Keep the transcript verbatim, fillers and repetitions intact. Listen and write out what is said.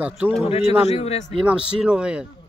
Tu imam, imam sinove.